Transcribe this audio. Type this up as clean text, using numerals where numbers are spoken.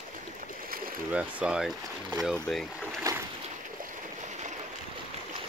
The west side will be.